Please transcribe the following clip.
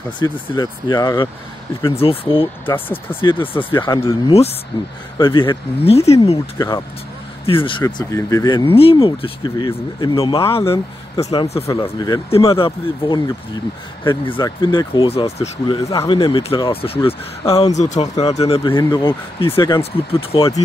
Passiert ist die letzten Jahre. Ich bin so froh, dass das passiert ist, dass wir handeln mussten, weil wir hätten nie den Mut gehabt, diesen Schritt zu gehen. Wir wären nie mutig gewesen, im Normalen das Land zu verlassen. Wir wären immer da wohnen geblieben, hätten gesagt, wenn der Große aus der Schule ist, ach, wenn der Mittlere aus der Schule ist, ah, unsere Tochter hat ja eine Behinderung, die ist ja ganz gut betreut.